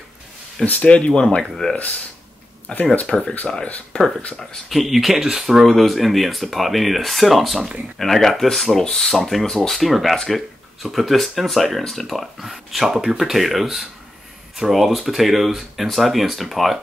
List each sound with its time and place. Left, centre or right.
0.7 s speech: left; by 3.3 s centre
3.6 s speech: left
4.6 s speech: centre